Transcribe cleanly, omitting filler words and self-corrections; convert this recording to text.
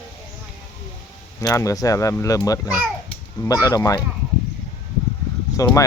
ງາມກໍแซ่บแล้ว มันเริ่มหมดแล้ว หมดแล้วดอกไม้ ส่งดอกไม้